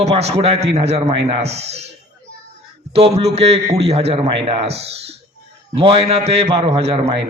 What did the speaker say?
পাঁশকুড়ায় 3000 minus, তমলুকে 20,000 minus, ময়নাতে 12,000 minus.